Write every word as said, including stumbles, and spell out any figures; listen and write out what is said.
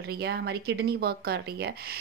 रही है, हमारी किडनी वर्क कर रही है।